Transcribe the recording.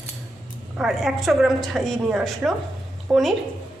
আর 100 গ্রাম নিয়ে আসলো পনির।